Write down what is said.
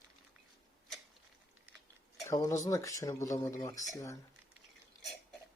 Kavanozun da küçüğünü bulamadım aksi yani.